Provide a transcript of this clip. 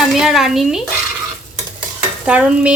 আমি আর আনিনি, কারণ মেয়ে।